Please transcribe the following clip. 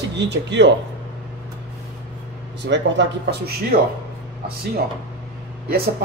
Seguinte aqui, ó. Você vai cortar aqui para sushi, ó. Assim, ó. E essa